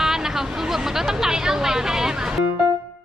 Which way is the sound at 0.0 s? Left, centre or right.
Centre.